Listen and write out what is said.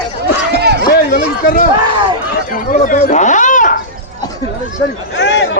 ఆ!